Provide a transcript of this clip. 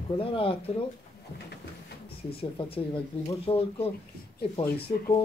Con l'aratro si faceva il primo solco e poi il secondo.